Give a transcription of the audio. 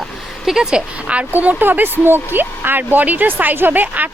ঠিক আছে? আর কোমরটা হবে স্মোকি, আর বডিটার সাইজ হবে।